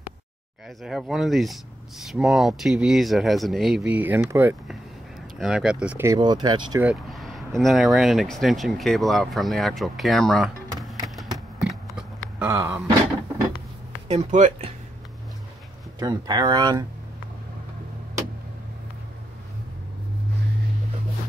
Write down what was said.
Guys, I have one of these small TVs that has an AV input, and I've got this cable attached to it, and then I ran an extension cable out from the actual camera input. Turn the power on.